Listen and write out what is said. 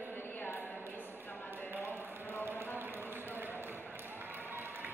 Εταιρεία Άρτεμις, Καματερό, πρόγραμμα Γνώμης.